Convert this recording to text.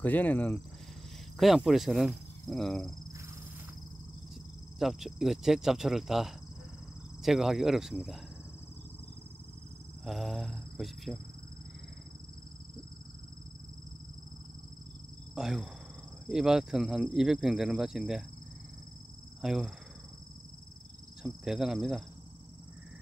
그전에는 그냥 뿌려서는 잡초를 다 제거하기 어렵습니다. 아, 보십시오. 아유, 이 밭은 한 200평 되는 밭인데, 아유, 참 대단합니다.